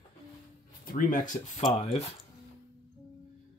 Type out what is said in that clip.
3 mechs at 5.